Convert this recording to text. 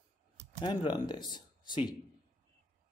and run this. See,